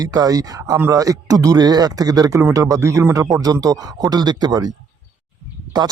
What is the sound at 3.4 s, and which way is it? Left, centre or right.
Speech, right.